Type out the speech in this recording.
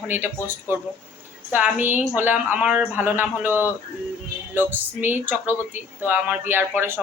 এটা পোস্ট করব। তো আমি হলাম, আমার ভালো নাম হলো লক্ষ্মী চক্রবর্তী। তো আমার বিয়ার পরে।